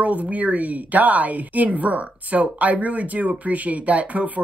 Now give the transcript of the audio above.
World-weary guy in Verne. So I really do appreciate that Cofur